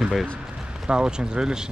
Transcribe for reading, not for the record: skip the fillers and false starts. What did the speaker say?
Боец. Да, очень зрелищный.